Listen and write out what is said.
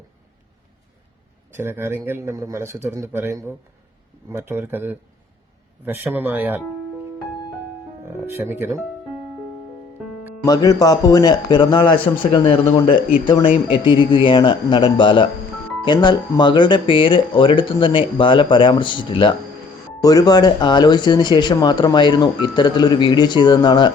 ചില കാര്യങ്ങൾ നമ്മൾ മനസ്സ് തുറന്ന് പറയുമ്പോൾ മറ്റവർക്കത് വിഷമമായാൽ ക്ഷമിക്കണം. മകൾ പാപ്പുവിന് പിറന്നാൾ ആശംസകൾ നേർന്നുകൊണ്ട് ഇത്തവണയും എത്തിയിരിക്കുകയാണ് നടൻ ബാല. എന്നാൽ മകളുടെ പേര് ഒരിടത്തും തന്നെ ബാല പരാമർശിച്ചിട്ടില്ല. ഒരുപാട് ആലോചിച്ചതിന് ശേഷം മാത്രമായിരുന്നു ഇത്തരത്തിലൊരു വീഡിയോ ചെയ്തതെന്നാണ്.